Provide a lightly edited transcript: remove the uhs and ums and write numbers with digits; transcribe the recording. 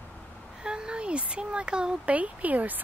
I don't know, you seem like a little baby or something.